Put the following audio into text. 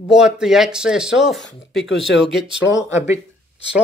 Wipe the excess off because it'll get a bit